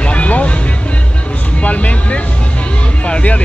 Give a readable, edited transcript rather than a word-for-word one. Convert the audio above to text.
La flor, principalmente para el Día de